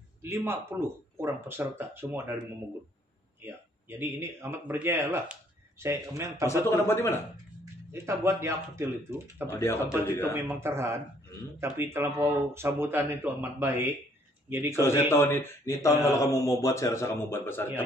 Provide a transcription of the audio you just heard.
50 orang peserta semua dari Momogun. Ya, jadi ini amat berjaya lah. Saya memang Masa itu kena buat di mana? Kita buat di Hotel itu, tapi Oh, di Hotel tempat itu juga. Memang terhad. Tapi terlampau sambutan itu amat baik. Jadi So saya tahu ni tahun kalau kamu mau buat, saya rasa kamu buat besar. Ya.